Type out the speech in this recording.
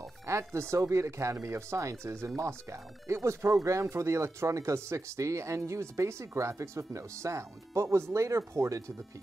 At the Soviet Academy of Sciences in Moscow. It was programmed for the Elektronika 60 and used basic graphics with no sound, but was later ported to the